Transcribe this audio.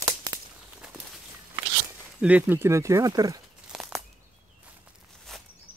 Летний кинотеатр.